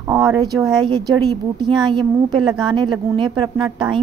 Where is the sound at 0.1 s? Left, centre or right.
Centre.